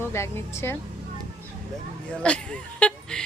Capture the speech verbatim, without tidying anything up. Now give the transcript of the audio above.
Bag নিচ্ছে।